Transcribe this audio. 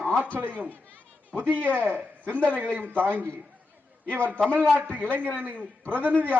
ஆற்றலையும் புதிய சிந்தனைகளையும் தாங்கி இவர் தமிழ்நாட்டு இளைஞரின் பிரதிநிதி.